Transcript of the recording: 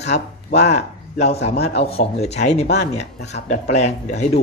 ครับว่าเราสามารถเอาของเหลือใช้ในบ้านเนี่ยนะครับดัดแปลงเดี๋ยวให้ดู